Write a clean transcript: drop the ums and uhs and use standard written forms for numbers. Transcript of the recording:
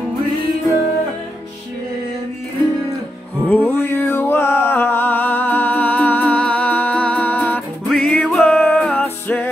We worship you. Who you are. We worship.